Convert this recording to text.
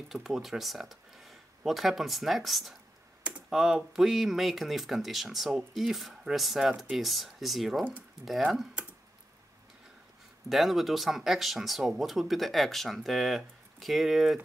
To put reset. What happens next? We make an if condition. So if reset is 0, then we do some action. So what would be the action? The carrier.